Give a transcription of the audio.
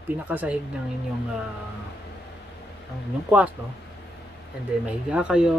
Pinakasahig ng inyong kwarto. And then mahiga kayo.